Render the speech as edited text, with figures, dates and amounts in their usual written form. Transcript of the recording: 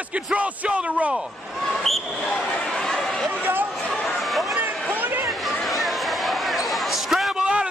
Control shoulder roll. There you go. Pull it in, pull it in. Scramble out of